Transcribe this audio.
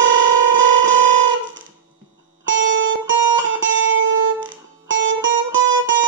(no speech)